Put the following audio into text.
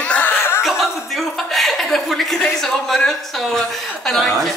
Kant te duwen. En dan voel ik ineens op mijn rug zo een handje.